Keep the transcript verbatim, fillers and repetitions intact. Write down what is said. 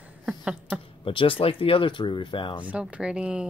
But just like the other three we found. So pretty.